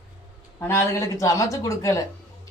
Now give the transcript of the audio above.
ஆனால் அதுகளுக்கு சமைச்சு கொடுக்கல.